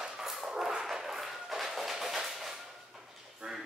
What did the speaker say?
Bring.